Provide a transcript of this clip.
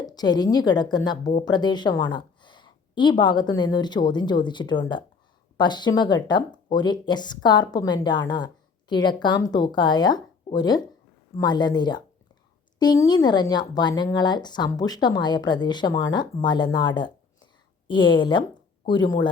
ചരിഞ്ഞു കിടക്കുന്ന ഭൂപ്രദേശമാണ്. ഈ ഭാഗത്ത് നിന്നൊരു ചോദ്യം ചോദിച്ചിട്ടുണ്ട്. പശ്ചിമഘട്ടം ഒരു എസ്കാർപ്മെന്റാണ്, കിഴക്കാം തൂക്കായ ഒരു മലനിര. തിങ്ങി നിറഞ്ഞ വനങ്ങളാൽ സമ്പുഷ്ടമായ പ്രദേശമാണ് മലനാട്. ഏലം, കുരുമുളക്.